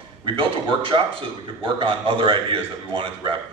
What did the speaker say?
We built a workshop so that we could work on other ideas that we wanted to rapidly.